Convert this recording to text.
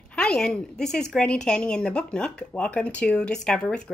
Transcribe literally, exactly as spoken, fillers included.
Hi, and this is Granny Tanny in the Book Nook. Welcome to Discover with